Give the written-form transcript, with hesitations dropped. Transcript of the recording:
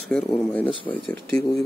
Square और minus Y Z, ठीक होगी।